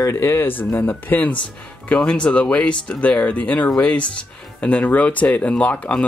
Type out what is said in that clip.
It is, and then the pins go into the waist there, the inner waist, and then rotate and lock on the